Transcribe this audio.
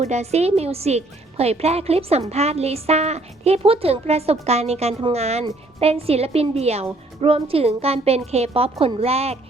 Daisy Music เผยแพร่คลิปสัมภาษณ์ลิซ่าที่พูดถึงประสบการณ์ในการทำงาน เป็นศิลปินเดี่ยว รวมถึงการเป็นเคป๊อปคนแรก